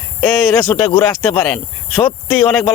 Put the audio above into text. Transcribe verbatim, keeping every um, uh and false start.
এই রিসোর্টে ঘুরে আসতে পারেন, সত্যি অনেক ভালো।